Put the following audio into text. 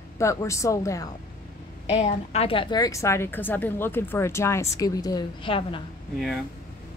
But we're sold out. And I got very excited because I've been looking for a giant Scooby-Doo, haven't I? Yeah.